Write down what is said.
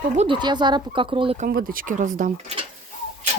Побудуть, я зараз поки кроликам водички роздам.